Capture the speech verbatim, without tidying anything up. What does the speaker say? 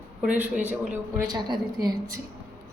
উপরে শুয়েছে বলে উপরে চাটা দিতে যাচ্ছি।